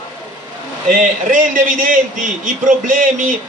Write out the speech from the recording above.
Rende evidenti i problemi.